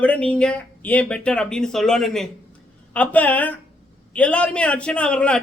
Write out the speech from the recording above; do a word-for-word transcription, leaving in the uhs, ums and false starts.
விட நீங்கள் ஏன் பெட்டர் அப்படின்னு சொல்லணும்னு. அப்போ எல்லாருமே அர்ச்சனா அவர்களை.